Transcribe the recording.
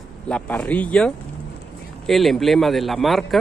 La parrilla, el emblema de la marca.